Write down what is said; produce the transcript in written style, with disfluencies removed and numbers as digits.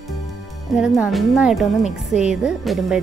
എന്നിട്ട് നന്നായിട്ടൊന്ന് മിക്സ് ചെയ്ത് വരുമ്പോഴത്തേക്ക്.